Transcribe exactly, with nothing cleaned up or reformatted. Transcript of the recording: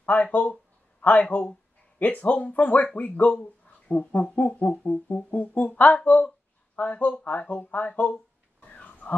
Hi ho, hi ho, it's home from work we go. Hoo hoo hoo hoo hoo hoo hoo hoo, hi ho, hi ho, hi ho, hi ho.